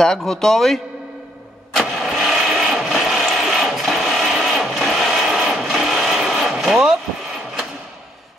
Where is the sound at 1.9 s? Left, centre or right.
Centre.